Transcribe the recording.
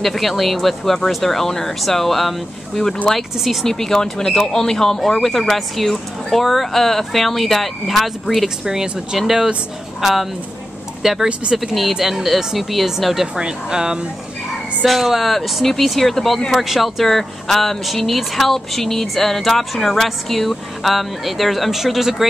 Significantly with whoever is their owner. So we would like to see Snoopy go into an adult-only home or with a rescue or a family that has breed experience with Jindos. They have very specific needs, and Snoopy is no different. So Snoopy's here at the Baldwin Park Shelter. She needs help. She needs an adoption or rescue. I'm sure there's a great